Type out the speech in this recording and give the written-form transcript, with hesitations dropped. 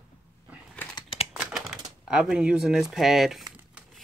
I've been using this pad.